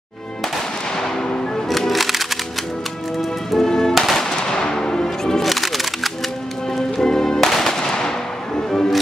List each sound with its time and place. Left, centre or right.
1.7 s music: centre
3.2 s music: centre
4.0 s gunshot: centre
5.4 s music: centre
7.0 s music: centre